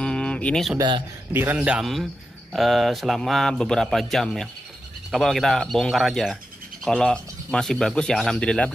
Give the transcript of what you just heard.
Ini sudah direndam selama beberapa jam ya. Kalau kita bongkar aja. Kalau masih bagus ya alhamdulillah.